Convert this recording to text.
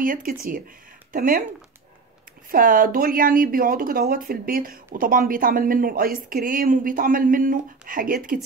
كتير. تمام. فدول يعني بيقعدوا كده اهوت في البيت، وطبعا بيتعمل منه الايس كريم وبيتعمل منه حاجات كتير.